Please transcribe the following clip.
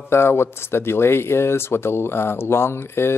What the delay is, what the long is.